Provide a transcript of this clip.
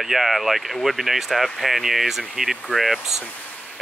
Yeah, like it would be nice to have panniers and heated grips and